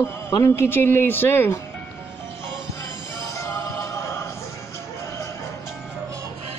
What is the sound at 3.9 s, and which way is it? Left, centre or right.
Music, left.